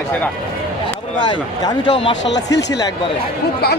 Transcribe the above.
সেরা। ভাই, গাভিটাও মার্শাল্লাহ সিলসিলা একবারে। খুব।